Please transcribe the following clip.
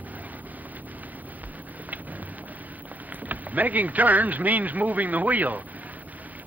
Making turns means moving the wheel.